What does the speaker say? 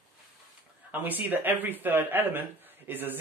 And we see that every third element is a